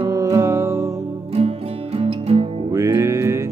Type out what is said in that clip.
Love with.